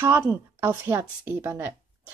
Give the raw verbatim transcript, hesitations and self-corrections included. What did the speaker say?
Schaden auf Herzebene.